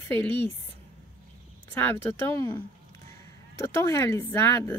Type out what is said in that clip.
Feliz, sabe? Tô tão realizada.